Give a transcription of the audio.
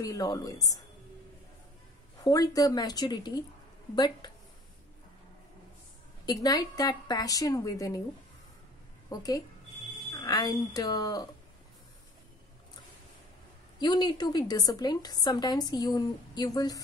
Always hold the maturity, but ignite that passion within you, okay? And you need to be disciplined. Sometimes you will